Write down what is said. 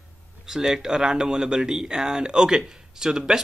Select a random vulnerability, and okay, so the best